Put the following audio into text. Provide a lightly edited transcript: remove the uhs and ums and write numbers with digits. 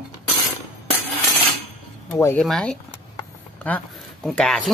Nó quay cái máy. Đó, con cà xuống.